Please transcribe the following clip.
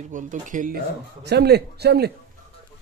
बोल तो खेल ली। सामने सामने।